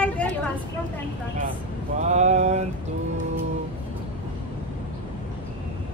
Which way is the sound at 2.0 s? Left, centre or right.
Right.